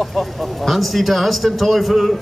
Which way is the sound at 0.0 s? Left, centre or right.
Centre.